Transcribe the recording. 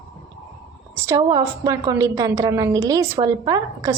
Stove off ಮಾಡ್ಕೊಂಡಿದ್ದ ನಂತರ ನಾನಿಲ್ಲಿ ಸ್ವಲ್ಪ.